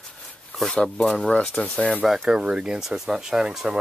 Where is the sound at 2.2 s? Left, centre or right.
Centre.